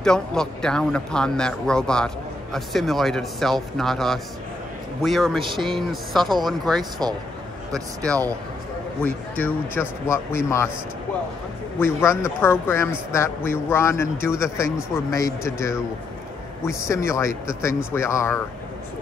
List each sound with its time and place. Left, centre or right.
0.0 s speech: centre
5.4 s speech: centre
5.8 s speech: centre
6.8 s speech: centre
9.0 s speech: centre
11.8 s speech: centre